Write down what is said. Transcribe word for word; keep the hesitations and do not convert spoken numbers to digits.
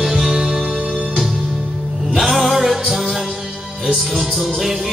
Now the time has come to leave.